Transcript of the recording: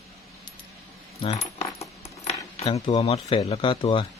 นะ ทั้งตัว MOSFET แล้วก็ตัว